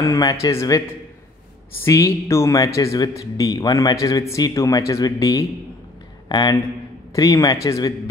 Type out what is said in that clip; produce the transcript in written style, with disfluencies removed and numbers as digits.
Matches with C, 2 matches with D. 1 matches with C, 2 matches with D, and 3 matches with